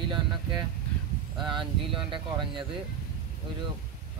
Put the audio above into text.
കിലോനൊക്കെ 5 കിലോന്റെ കുറഞ്ഞത് ഒരു.